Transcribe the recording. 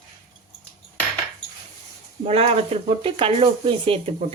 மிளகா வத்தல் போட்டு கல் உப்பையும் சேர்த்து போட்டு.